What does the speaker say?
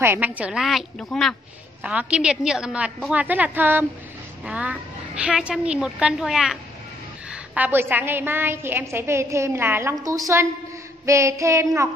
Khỏe mạnh trở lại, đúng không nào? Đó, kim điệp nhựa mặt bông hoa rất là thơm. Đó, 200.000 một cân thôi ạ. Buổi sáng ngày mai thì em sẽ về thêm là Long Tu Xuân, về thêm Ngọc.